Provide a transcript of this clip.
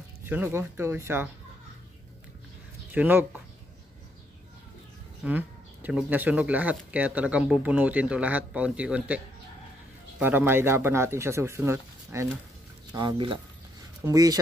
Sunog oh, ito isa. Sunog. Sunog na sunog lahat. Kaya talagang bubunutin to lahat paunti-unti para mailaban natin sa susunod. Ayun oh, sa kabila. Umuwi siya.